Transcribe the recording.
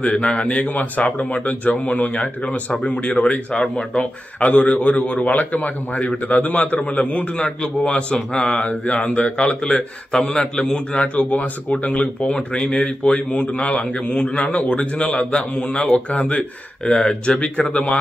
நாங்கள் அநேகமாக சாப்பிட மாட்டோம், ஜெபம் பண்ணுவோம். ஞாயிற்றுக்கிழமை சபை முடிகிற வரைக்கும் சாப்பிட மாட்டோம். அது ஒரு ஒரு ஒரு வழக்கமாக மாறிவிட்டது. அது மாத்திரமல்ல, 3 நாட்கள் உபவாசம். அந்த காலத்துல தமிழ்நாட்டில் 3 நாட்கள் உபவாச கூட்டங்களுக்கு போவோம். ட்ரெயின் ஏறி போய் 3 நாள், அங்கே 3 நாள்னா ஒரிஜினல் அதுதான், 3 நாள் உட்காந்து ஜெபிக்கிறத.